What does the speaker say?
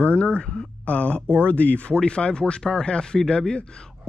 Verner or the 45 horsepower half VW.